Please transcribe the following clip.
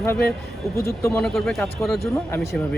যেভাবে উপযুক্ত মনে করবে কাজ করার জন্য আমি সেভাবে।